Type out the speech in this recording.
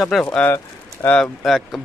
আপনার।